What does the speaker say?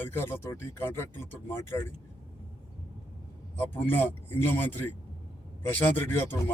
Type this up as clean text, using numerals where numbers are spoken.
అధికారులతోటి, కాంట్రాక్టర్లతో మాట్లాడి, అప్పుడున్న ఇండ్ల మంత్రి ప్రశాంత్ రెడ్డి గారితో.